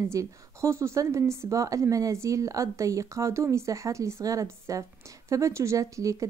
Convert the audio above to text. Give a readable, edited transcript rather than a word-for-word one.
المنزل، خصوصا بالنسبة للمنازل الضيقه ذو مساحات اللي صغيرة بزاف. فمنتوجات اللي.